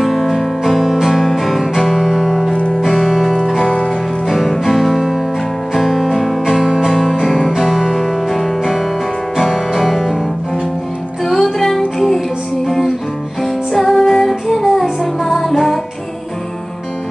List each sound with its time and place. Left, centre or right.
0.0 s music: centre
2.5 s music: left
2.8 s music: centre
6.4 s music: centre
11.2 s music: centre
13.4 s music: centre